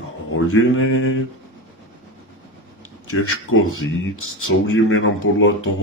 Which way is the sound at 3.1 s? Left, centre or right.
Left.